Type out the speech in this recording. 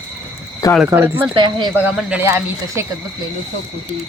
काळ काळ. परत म्हणताय, हे बघा मंडळी, आम्ही इथं शेकत बसलेलो चौकुटी.